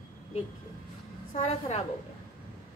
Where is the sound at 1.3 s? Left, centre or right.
Left.